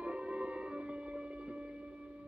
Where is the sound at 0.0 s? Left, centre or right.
Right.